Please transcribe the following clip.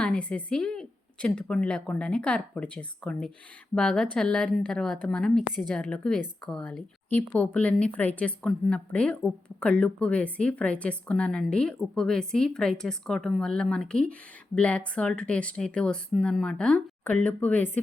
మానేసేసి చింతపండు లేకుండానే కారపొడి చేసుకోండి. బాగా చల్లారిన తర్వాత మనం మిక్సీ జార్లోకి వేసుకోవాలి. ఈ పోపులన్నీ ఫ్రై చేసుకుంటున్నప్పుడే కళ్ళుప్పు వేసి ఫ్రై చేసుకున్నానండి. ఉప్పు వేసి ఫ్రై చేసుకోవటం వల్ల మనకి black salt taste అయితే వస్తుందన్నమాట. కళ్ళుప్పు వేసి.